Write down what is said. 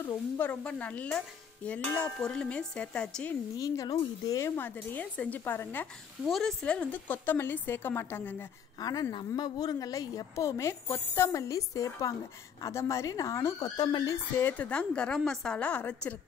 ரொம்ப ரொம்ப நல்ல எல்லா பொருளுமே சேர்த்தாச்சு. நீங்களும் இதே மாதிரியே செஞ்சு பாருங்கள். ஒரு சிலர் வந்து கொத்தமல்லி சேர்க்க மாட்டாங்கங்க. ஆனால் நம்ம ஊருங்களில் எப்போவுமே கொத்தமல்லி சேர்ப்பாங்க. அதை மாதிரி நானும் கொத்தமல்லி சேர்த்து தான் கரம் மசாலா அரைச்சிருக்கேன்.